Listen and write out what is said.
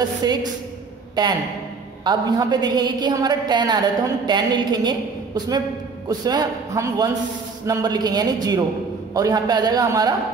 6 10। अब यहाँ पे देखेंगे कि हमारा 10 आ रहा है तो हम 10 नहीं लिखेंगे, उसमें हम 1 नंबर लिखेंगे यानी 0, और यहाँ पे आ जाएगा हमारा।